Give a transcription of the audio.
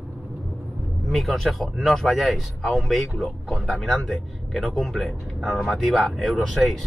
Mi consejo, no os vayáis a un vehículo contaminante que no cumple la normativa Euro 6.